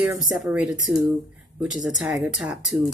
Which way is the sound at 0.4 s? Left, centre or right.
Centre.